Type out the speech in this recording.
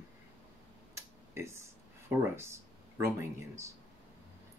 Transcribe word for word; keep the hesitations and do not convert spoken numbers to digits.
Is for us Romanians.